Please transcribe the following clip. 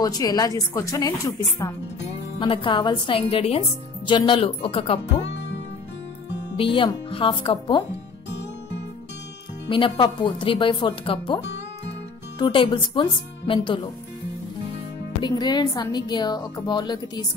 ఎలా చేసుకోవచ్చో నేను చూపిస్తాను. మనకు కావాల్సిన ఇంగ్రీడియంట్స్: జొన్నలు 1 కప్పు, బియ్యం హాఫ్ కప్పు, మినప్పప్పు 3/4 కప్పు, 2 టేబుల్ స్పూన్స్ మెంతులు. ఇప్పుడు ఇంగ్రీడియంట్స్ అన్ని ఒక బౌల్లోకి తీసుకు.